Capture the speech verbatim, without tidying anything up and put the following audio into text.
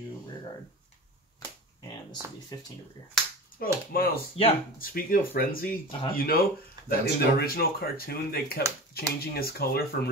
Rear guard. And this will be fifteen to rear. Oh, Miles. Yeah. Speaking of Frenzy, Uh-huh. you know that in the original cartoon they kept changing his color from